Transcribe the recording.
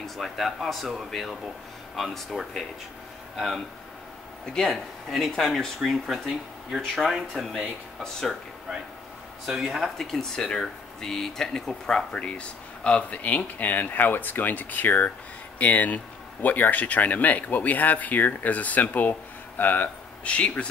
Things like that, also available on the store page. Again, anytime you're screen printing, you're trying to make a circuit, right? So you have to consider the technical properties of the ink and how it's going to cure in what you're actually trying to make. What we have here is a simple sheet resistant.